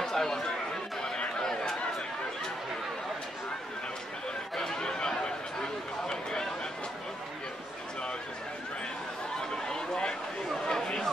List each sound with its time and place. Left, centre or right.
0.0 s chatter: centre
4.6 s chatter: left
9.4 s chatter: left
10.7 s a sound: left